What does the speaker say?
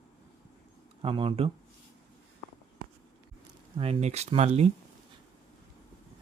Amount. And next మళ్ళీ.